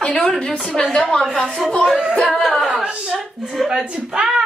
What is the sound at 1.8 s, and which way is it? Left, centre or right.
Speech, centre.